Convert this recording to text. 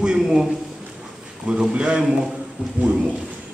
Купуємо, виробляємо, купуємо.